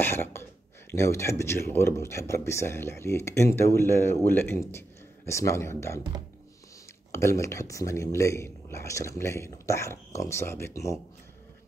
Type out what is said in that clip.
تحرق، ناوي تحب تجي الغربة وتحب ربي يسهل عليك انت ولا انت. اسمعني عند عمي، قبل ما تحط 8 ملايين ولا 10 ملايين وتحرق comme ça bêtement.